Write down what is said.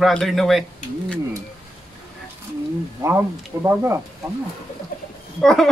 Brother Noe. Wow, kabaga. Ano?